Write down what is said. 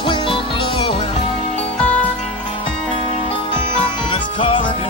Wind blowing, and it's calling.